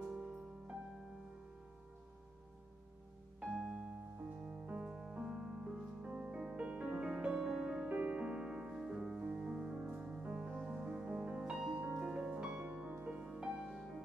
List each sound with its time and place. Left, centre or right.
0.0 s music: centre
3.3 s music: centre; by 6.3 s right
6.3 s music: centre
13.7 s music: centre